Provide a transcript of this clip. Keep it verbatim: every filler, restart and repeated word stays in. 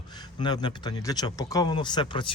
Мене одне питання: для чого? Поки воно все працює.